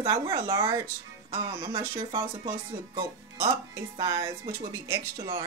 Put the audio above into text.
I wear a large. I'm not sure if I was supposed to go up a size, which would be extra large.